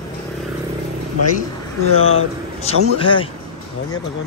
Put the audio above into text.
Máy 6 ngựa 2. Đó nhé bà con.